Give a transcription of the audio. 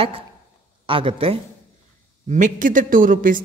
ಆಗುತ್ತೆ. ಮಿಕ್ಕಿದ 2 ರುಪೀಸ್.